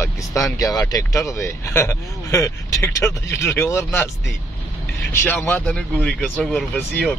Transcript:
پاکستان کې هغه ټریکټر دی، ټریکټر ته چې ډرایور ناست دی، شا ما ته نه ګوري که څوک ورپسې.